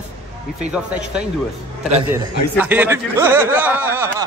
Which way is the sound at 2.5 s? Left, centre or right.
Centre.